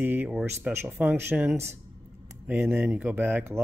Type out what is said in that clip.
or special functions, and then you go back.